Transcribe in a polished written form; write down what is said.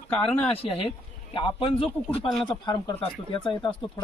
कारण अशी आहेत की आपण जो कुक्कुटपालनाचा फार्म करत असतो त्याचा येत असतो थोडा.